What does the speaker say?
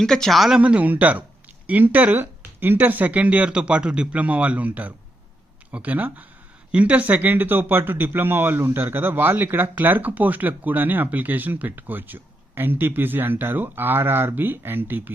ఇంకా చాలామంది ఉంటారు. ఇంటర్ సెకండ్ ఇయర్తో పాటు డిప్లొమా వాళ్ళు ఉంటారు. ఓకేనా? ఇంటర్ సెకండ్తో పాటు డిప్లొమా వాళ్ళు ఉంటారు కదా, వాళ్ళు ఇక్కడ క్లర్క్ పోస్టులకు కూడా అప్లికేషన్ పెట్టుకోవచ్చు. ఎన్టీపీసీ అంటారు, ఆర్ఆర్బి ఎన్టీపీసీ.